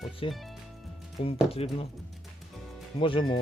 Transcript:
Оці, кому потрібно. Можемо.